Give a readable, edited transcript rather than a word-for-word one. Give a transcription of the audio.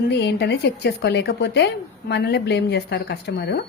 ఏంటనేది చెక్ చేసుకోవాలి, లేకపోతే మనల్ని బ్లేమ్ చేస్తారు కస్టమర్.